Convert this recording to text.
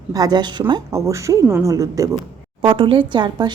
ভাজার সময় অবশ্যই নুন হলুদ দেব। পটলের চারপাশ।